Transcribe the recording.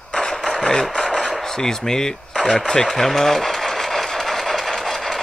Okay, sees me. Gotta take him out.